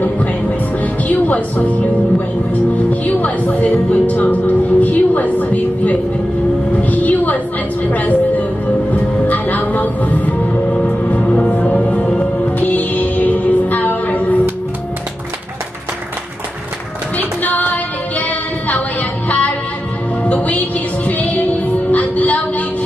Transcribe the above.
Eloquent, he was fluent, he was silver-tongued, he was vivid, he was expressive, and among he is ours. Speak not against our Yankari, the witty streams and lovely.